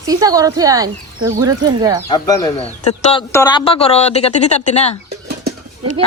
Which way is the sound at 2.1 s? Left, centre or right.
Centre.